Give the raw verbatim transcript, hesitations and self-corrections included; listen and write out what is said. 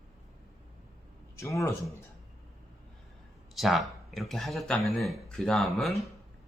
주물러 줍니다. 자, 이렇게 하셨다면은 그 다음은